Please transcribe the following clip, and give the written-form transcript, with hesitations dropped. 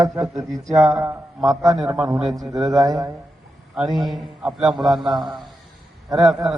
पद्धतीच्या माता निर्माण होण्याची गरज आहे आणि आपल्या मुलांना खऱ्या अर्थानं.